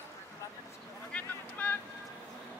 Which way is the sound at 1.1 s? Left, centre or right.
Left.